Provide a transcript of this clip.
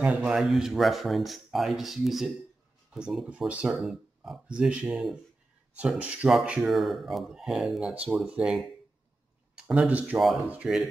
Sometimes when I use reference, I just use it because I'm looking for a certain position, certain structure of the head and that sort of thing. And I just draw it, illustrate it.